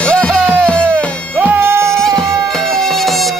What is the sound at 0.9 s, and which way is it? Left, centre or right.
Music, right.